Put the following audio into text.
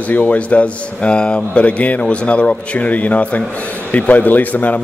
He always does. But again, it was another opportunity. You know, I think he played the least amount of